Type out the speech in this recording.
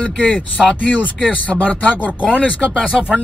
के साथी, उसके समर्थक और कौन इसका पैसा फंड।